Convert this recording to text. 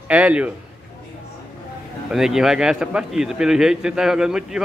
Hélio. O neguinho vai ganhar essa partida. Pelo jeito você tá jogando muito devagar.